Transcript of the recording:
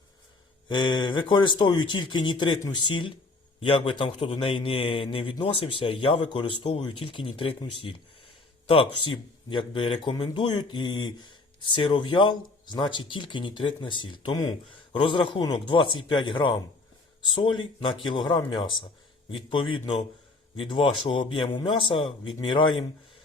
Використовую тільки нітритну сіль. Як би там хто до неї не відносився, я використовую тільки нітритну сіль. Так, всі якби рекомендують, і сиров'ял, значить тільки нітритна сіль. Тому розрахунок 25 грам солі на кілограм м'яса. Відповідно, від вашого об'єму м'яса відміряємо.